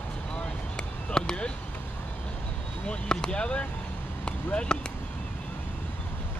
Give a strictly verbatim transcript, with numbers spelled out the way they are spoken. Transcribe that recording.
All right. It's all good. We want you together. Ready?